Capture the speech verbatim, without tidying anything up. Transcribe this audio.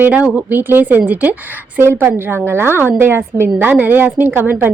வீட்லேயே செஞ்சுட்டு சேல் பண்ணுறாங்களாம். அந்த யாஸ்மின் தான். நிறைய யாஸ்மின் கமெண்ட்.